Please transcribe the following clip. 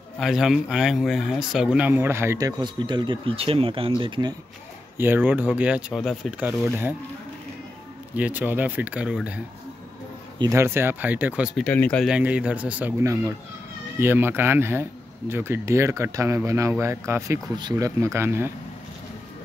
आज हम आए हुए हैं सगुना मोड़ hi tech hospital के पीछे मकान देखने। यह रोड हो गया, 14 फीट का रोड है। ये 14 फीट का रोड है। इधर से आप hi tech hospital निकल जाएंगे, इधर से सगुना मोड़। ये मकान है जो कि 1.5 कट्ठा में बना हुआ है। काफ़ी खूबसूरत मकान है।